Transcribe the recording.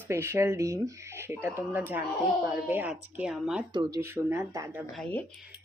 Special দিন, সেটা তোমরা জানতেই পারবে। আজকে আমার তোজো সোনার দাদা ভাইয়ের।